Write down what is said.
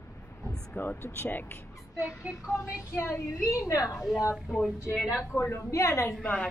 Let's go to check. ¿Usted qué come que adivina? La pollera colombiana es más.